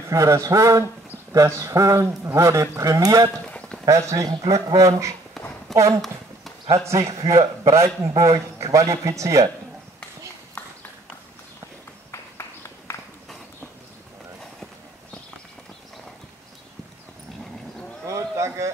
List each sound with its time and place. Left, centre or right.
0.1 s a man's voice: right
1.3 s a man's voice: right
2.8 s speech: right
3.4 s a sound: centre
3.8 s a man's voice: right
5.4 s a sound: centre
5.9 s clip-clop: centre
6.9 s a man's voice: right
12.1 s run: left
18.0 s a sound: right